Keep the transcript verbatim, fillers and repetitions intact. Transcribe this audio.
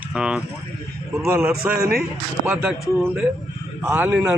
కుర్మ నర్సాయ్ అని ఉపాధ్యక్షుడు ఉండే. ఆయన.